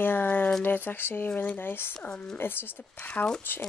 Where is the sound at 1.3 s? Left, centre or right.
Left.